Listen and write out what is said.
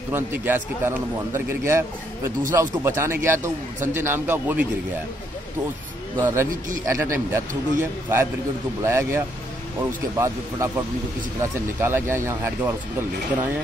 तुरंत ही गैस के कारण वो अंदर गिर गया है। फिर दूसरा उसको बचाने गया तो संजय नाम का वो भी गिर गया है। तो रवि की at a time death हो गई है। फायर ब्रिगेड को बुलाया गया और उसके बाद फटाफट उनको किसी तरह से निकाला गया, यहाँ हेडगेवार हॉस्पिटल लेकर आए हैं।